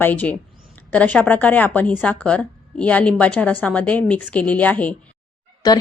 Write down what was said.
पाहिजे. तर अशा प्रकारे आपण ही साखर या लिंबाच्या रसामध्ये मिक्स केलेली आहे. तर.